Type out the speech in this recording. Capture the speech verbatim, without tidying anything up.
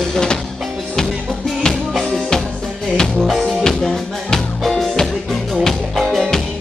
Perdón, pues tuve motivos, que estabas tan lejos y yo tan mal, a pesar de que nunca te había.